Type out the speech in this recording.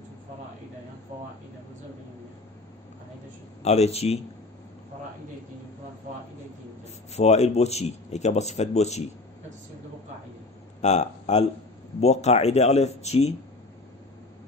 ئەڵێ چی؟ فوائد بۆ چی؟ ئەیکا بە صفەت بۆ چی؟ بۆ قاعدە ئەڵێ چی؟